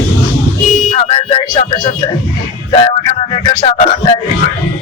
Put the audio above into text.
থানায় যাই, সাথে সাথে যাই, ওখানে আমি একটা সাধারণ ডায়েরি করি।